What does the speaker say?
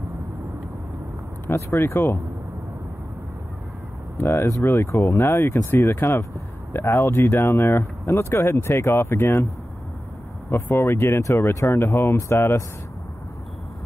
That's pretty cool. That is really cool. Now you can see the kind of the algae down there. And let's go ahead and take off again before we get into a return to home status.